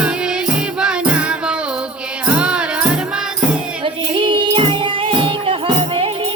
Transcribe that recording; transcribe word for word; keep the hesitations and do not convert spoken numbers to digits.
હવેલી બનાવો કે હર હર મહાદેવ. જી આયા એક હવેલી.